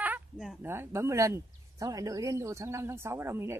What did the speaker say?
Dạ. Đấy, bấm một lần, xong lại đợi đến độ tháng 5 tháng 6 bắt đầu mình lại.